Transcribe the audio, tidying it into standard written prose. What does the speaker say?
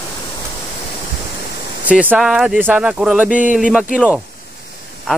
Sisa di sana kurang lebih 5 kilo.